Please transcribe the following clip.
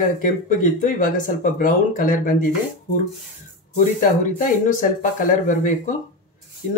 ಕೆಂಪಗಿತ್ತು, ಇವಾಗ ಸ್ವಲ್ಪ brown colour ಬಂದಿದೆ. ಹುರಿತಾ ಹುರಿತಾ ಇನ್ನೂ ಸ್ವಲ್ಪ ಕಲರ್ ಬರಬೇಕು. ಇನ್ನೂ.